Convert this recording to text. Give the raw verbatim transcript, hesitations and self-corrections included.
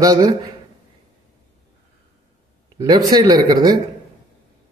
அதாவது லெஃப்ட் சைடில் இருக்கிறது.